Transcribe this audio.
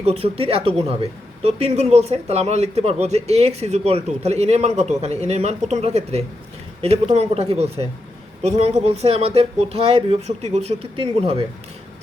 গতিশক্তির এত গুণ হবে। তো 3 গুণ বলছে, তাহলে আমরা লিখতে পারবো যে x is equal to, তাহলে এন এর মান কত এখানে? এন এর মান প্রথমটার ক্ষেত্রে, এই যে প্রথম অঙ্কটা কি বলছে? প্রথম অঙ্ক বলছে আমাদের কোথায় বিভব শক্তি গতিশক্তির 3 গুণ হবে।